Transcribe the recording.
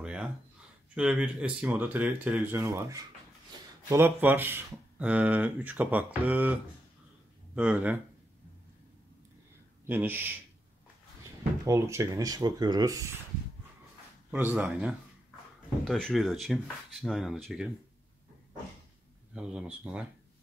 Buraya. Şöyle bir eski moda televizyonu var. Dolap var. 3 kapaklı. Böyle. Geniş. Oldukça geniş. Bakıyoruz. Burası da aynı. Hatta şurayı da açayım. İkisini aynı anda çekelim. Biraz uzamasın olay.